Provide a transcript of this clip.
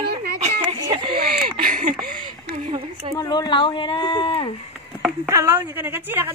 Muaj lub laub thiab na.